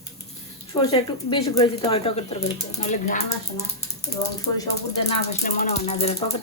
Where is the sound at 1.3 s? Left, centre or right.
Centre.